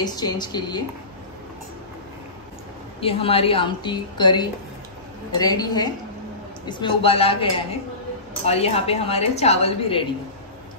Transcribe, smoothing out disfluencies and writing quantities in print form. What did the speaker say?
Taste change के लिए। ये हमारी आमटी करी रेडी है, इसमें उबाल आ गया है और यहाँ पे हमारे चावल भी रेडी है।